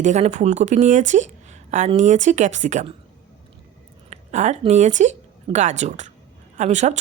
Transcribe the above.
এখানে ফুলকপি নিয়েছি, আর নিয়েছি ক্যাপসিকাম, আর নিয়েছি গাজর। আমি সব।